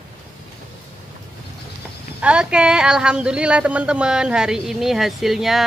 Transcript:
Oke, alhamdulillah teman-teman, hari ini hasilnya